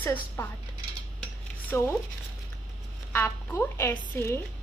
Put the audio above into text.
This part. So आपको ऐसे।